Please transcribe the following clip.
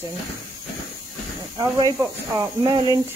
Our robots are Merlin.